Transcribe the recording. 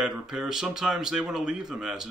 Repairs. Sometimes they want to leave them as